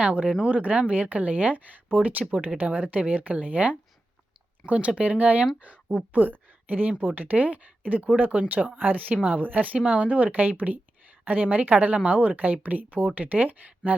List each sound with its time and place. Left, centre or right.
0.0 s a woman's voice: right